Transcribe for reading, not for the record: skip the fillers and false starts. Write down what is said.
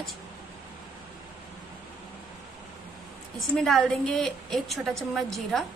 इसी में डाल देंगे 1 छोटा चम्मच जीरा।